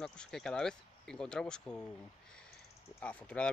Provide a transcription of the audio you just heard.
Una cosa que cada vez encontramos con, afortunadamente.